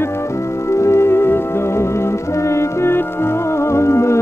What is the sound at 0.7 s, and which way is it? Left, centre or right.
Music, left.